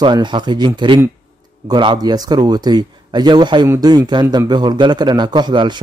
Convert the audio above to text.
Aan la xaqiijin karin. Golcad iyo askar uu watay ayaa waxay muddooyinkan dambe howlgalo ka dhanaa kooxda.